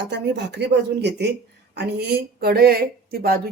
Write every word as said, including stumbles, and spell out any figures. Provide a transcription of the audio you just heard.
आता मी भाकरी भाजून घेते आणि ही कढई आहे ती बाजू.